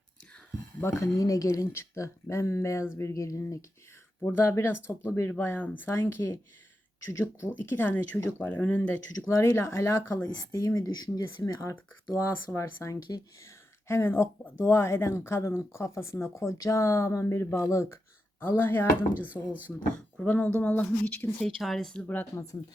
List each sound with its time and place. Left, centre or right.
0.8 s speech: left
4.2 s speech: left
9.2 s speech: left
10.3 s speech: left
19.3 s speech: right
20.2 s speech: left
21.4 s speech: centre
22.0 s speech: left